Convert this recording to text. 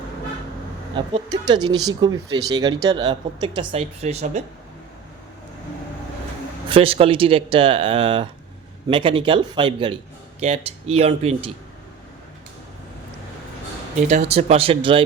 প্রত্যেকটা জিনিসই খুবই ফ্রেশ। এই গাড়িটার প্রত্যেকটা সাইড ফ্রেশ হবে। ফ্রেশ কোয়ালিটির একটা মেকানিক্যাল 5 গাড়ি, ক্যাট E120। এটা হচ্ছে পাশের ড্রাইভ।